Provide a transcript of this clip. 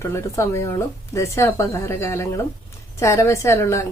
ഉള്ളൊരു സമയമാണ്. ദശാപഹാരകാലങ്ങളും ചാരവശാലുള്ള